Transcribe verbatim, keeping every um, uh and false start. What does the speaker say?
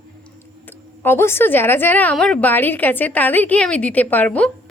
অবশ্য যারা যারা আমার বাড়ির কাছে তাদেরকে আমি দিতে পারবো।